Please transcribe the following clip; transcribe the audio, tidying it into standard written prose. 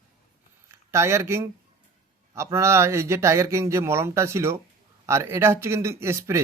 Tiger king, আপনারা এই যে টাইগার কিং যে মলমটা ছিল, আর এটা হচ্ছে কিন্তু স্প্রে।